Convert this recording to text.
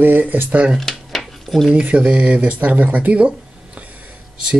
Estar un inicio de estar derretido. Si